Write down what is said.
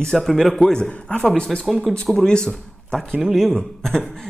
Isso é a primeira coisa. Ah, Fabrício, mas como que eu descubro isso? Tá aqui no livro.